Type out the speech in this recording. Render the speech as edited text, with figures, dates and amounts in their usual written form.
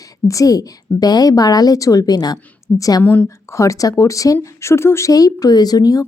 যে ব্যয় বাড়ালে চলবে না, যেমন খরচা করছেন শুধু সেই প্রয়োজনীয়।